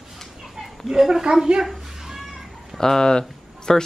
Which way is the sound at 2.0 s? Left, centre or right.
Centre.